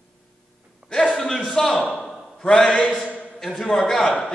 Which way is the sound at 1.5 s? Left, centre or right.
Centre.